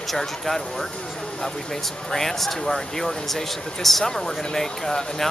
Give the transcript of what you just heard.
Chargeit.org. We've made some grants to R&D organizations, but this summer we're going to make